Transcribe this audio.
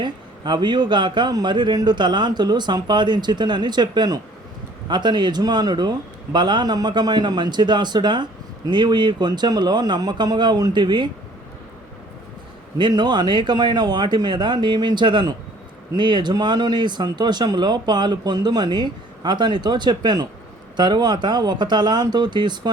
అవియుగాక మరి 2 తలాంతులు సంపాదించితినని చెప్పెను. అతని యజమానుడు, భళా నమ్మకమైన మంచి దాసుడా, నీవు ఈ కొంచెములో నమ్మకముగా ఉంటివి, నిన్ను అనేకమైన వాటి మీద నియమించెదను, నీ యజమానుని సంతోషములో పాలు పొందుమని అతనితో చెప్పెను. తరువాత ఒక తలాంతు తీసుకొని.